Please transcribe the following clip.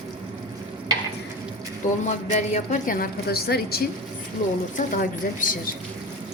Dolma biber yaparken arkadaşlar içi sulu olursa daha güzel pişer.